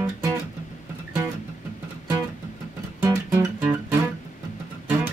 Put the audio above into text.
(no speech)